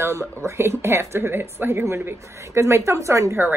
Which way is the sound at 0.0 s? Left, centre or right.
Right.